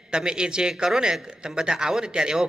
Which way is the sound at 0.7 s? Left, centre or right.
Centre.